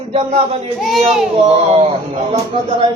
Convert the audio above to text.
জান্নাত বানিয়ে দিন আল্লাহ। আল্লাহ, আমরা যারা।